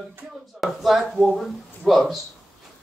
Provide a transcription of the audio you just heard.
The kilims are flat woven rugs.